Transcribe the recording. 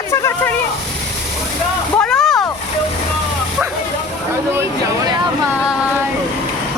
বলো। আমার।